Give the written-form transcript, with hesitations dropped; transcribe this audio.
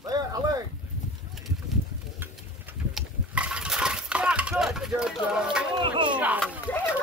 Leg. That's a good shot.